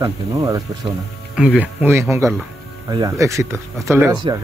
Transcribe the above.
¿No? A las personas. Muy bien, Juan Carlos. Allá. Éxitos. Hasta luego. Gracias.